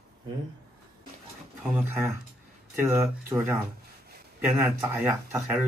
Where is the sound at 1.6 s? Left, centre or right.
Centre.